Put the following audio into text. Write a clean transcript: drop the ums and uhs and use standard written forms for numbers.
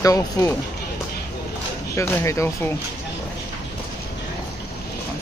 豆腐，这是黑豆腐。